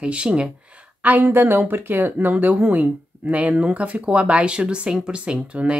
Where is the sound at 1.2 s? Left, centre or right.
Right.